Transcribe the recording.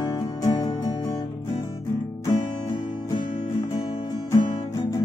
(no speech)